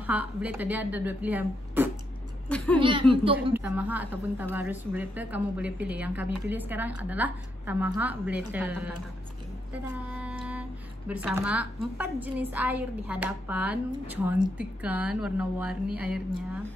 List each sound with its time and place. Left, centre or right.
0.0 s a woman's voice: centre
2.8 s speech: centre
3.5 s a woman's voice: centre
9.9 s a woman's voice: centre